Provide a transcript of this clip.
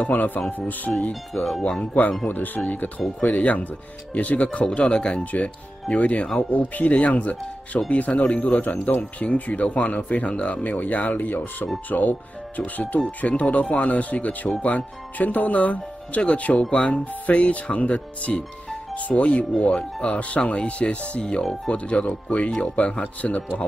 的话呢，仿佛是一个王冠或者是一个头盔的样子，也是一个口罩的感觉，有一点 OP 的样子。手臂360度的转动，平举的话呢，非常的没有压力哦。手肘90度，拳头的话呢是一个球冠，拳头呢这个球冠非常的紧，所以我上了一些细油或者叫做硅油，不然它撑的不好。